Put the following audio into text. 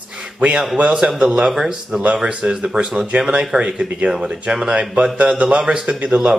We also have the Lovers. The Lovers is the personal Gemini card. You could be dealing with a Gemini, but the Lovers could be the lover.